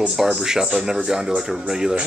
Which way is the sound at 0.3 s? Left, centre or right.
Centre.